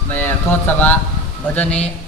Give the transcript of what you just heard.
ರಥೋತ್ಸವ, ಭಜನೆ.